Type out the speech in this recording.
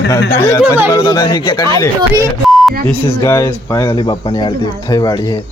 પછી મારું દાદા કે કરી લે. This is guys, finally બાપાની આરતી થઈ વાળી છે.